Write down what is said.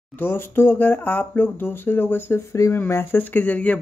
दोस्तों अगर आप लोग दूसरे लोगों से फ्री में मैसेज के जरिए।